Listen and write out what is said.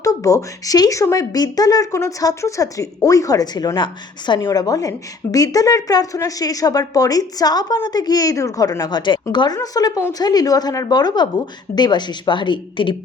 বক্তব্য, সেই সময় বিদ্যালয়ের কোনো ছাত্রছাত্রী ওই ঘরে ছিল না। স্থানীয়রা বলেন, বিদ্যালয়ের প্রার্থনা শেষ হবার পরেই চা বানাতে গিয়ে এই দুর্ঘটনা ঘটে। ঘটনাস্থলে পৌঁছায় লিলুয়া থানার বড়বাবু দেবাশিস পাহাড়ি। তিনি